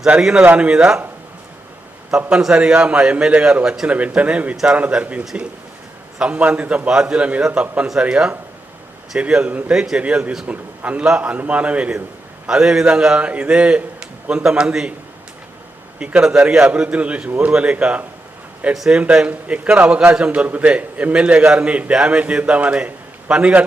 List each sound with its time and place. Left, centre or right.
0.2 s a man's voice: centre
0.4 s a man's voice: right
2.0 s a man's voice: centre
9.7 s a man's voice: centre
10.0 s a man's voice: centre
12.5 s a man's voice: centre
16.0 s a man's voice: centre
18.7 s a man's voice: centre
18.9 s a man's voice: right